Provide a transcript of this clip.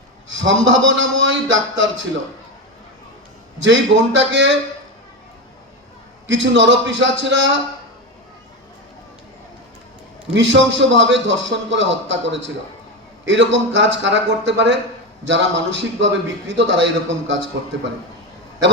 সম্ভাবনাময় ডাক্তার ছিল, যেই বোনটাকে কিছু নরপিশাচরা নৃশংসভাবে ধর্ষণ করে হত্যা করেছিল। এরকম কাজ কারা করতে পারে? যারা মানসিকভাবে বিকৃত, তারা এরকম কাজ করতে পারে।